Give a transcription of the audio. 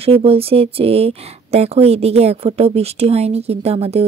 সে বলছে যে দেখো এদিকে এক ফোঁটাও বৃষ্টি হয়নি, কিন্তু আমাদের।